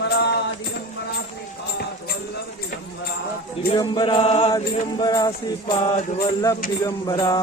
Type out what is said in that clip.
Digambara Digambara Shripad Vallabh Digambara.